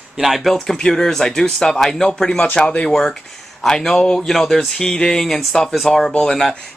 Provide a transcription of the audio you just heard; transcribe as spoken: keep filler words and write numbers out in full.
You know, I build computers, I do stuff, I know pretty much how they work. I know, you know, there's heating and stuff is horrible, and uh,